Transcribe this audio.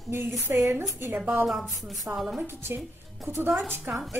Bilgisayarınız ile bağlantısını sağlamak için kutudan çıkan